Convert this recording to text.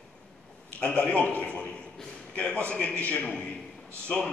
Andare oltre Fourier, perché le cose che dice lui sono